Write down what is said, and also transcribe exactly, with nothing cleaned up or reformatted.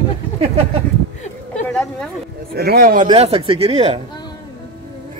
É verdade mesmo? Não é uma dessa que você queria?